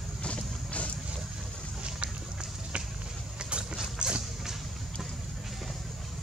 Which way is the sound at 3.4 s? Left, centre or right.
Right.